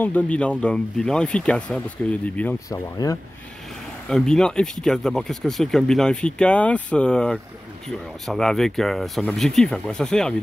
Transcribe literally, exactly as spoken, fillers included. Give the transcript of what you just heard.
D'un bilan, d'un bilan efficace, hein, parce qu'il y a des bilans qui ne servent à rien. Un bilan efficace. D'abord, qu'est-ce que c'est qu'un bilan efficace? euh, Ça va avec euh, son objectif, à quoi ça sert, évidemment.